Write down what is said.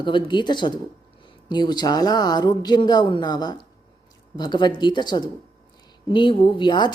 భగవద్గీత చదువు. నీవు చాలా ఆరోగ్యంగా ఉన్నావా? భగవద్గీత చదువు. నీవు వ్యాధి.